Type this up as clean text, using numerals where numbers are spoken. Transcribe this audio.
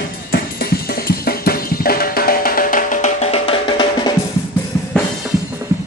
(no speech)